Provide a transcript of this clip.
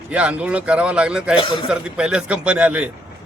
या आंदोलन करावं लागलं. काही परिसरातील पहिल्याच कंपनी आले.